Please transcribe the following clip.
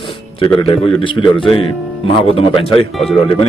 Check गरेर ल्याएको। यो डिस्प्लेहरू चाहिँ महाबौद्धमा पाइन्छ है। हजुरहरूले पनि।